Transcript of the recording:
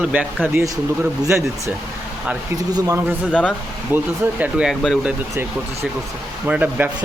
ব্যাখ্যা দিয়ে সুন্দর করে বুঝাই দিচ্ছে। আর কিছু কিছু মানুষ আছে যারা বলতেছে ট্যাটু একবারে উঠাই দিচ্ছে, এ করছে সে করছে, মানে একটা ব্যবসা।